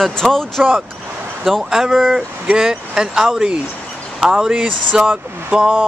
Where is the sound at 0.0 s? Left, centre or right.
Centre.